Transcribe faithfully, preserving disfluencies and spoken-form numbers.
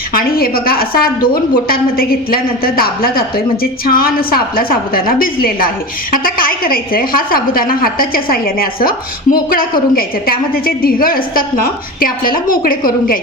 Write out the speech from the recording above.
आणि हे बघा, असा दोन बोटांमध्ये घेतल्यानंतर दाबला जातोय, म्हणजे छान असा आपला साबुदाणा भिजलेला आहे. आता काय करायचंय, हा साबुदाणा हाताच्या साहाय्याने असं मोकळा करून घ्यायचा. त्यामध्ये जे ढिगळ असतात ना, ते आपल्याला मोकळे करून घ्यायचे.